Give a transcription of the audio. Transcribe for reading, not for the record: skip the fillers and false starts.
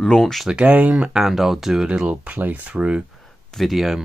Launch the game and I'll do a little playthrough video.